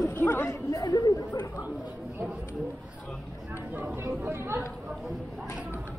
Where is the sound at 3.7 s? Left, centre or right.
Right.